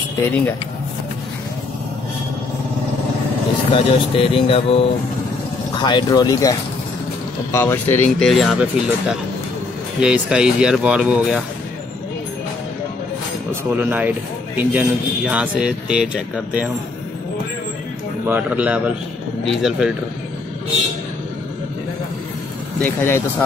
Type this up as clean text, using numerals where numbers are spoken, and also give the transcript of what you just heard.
Steering है, इसका जो स्टेयरिंग है वो हाइड्रोलिक है और पावर स्टेयरिंग तेल यहाँ पे फिल होता है। ये इसका ईजीआर वाल्व हो गया, सोलोनाइड इंजन यहाँ से तेल चेक करते हैं हम, water level, diesel filter. देखा जाए तो।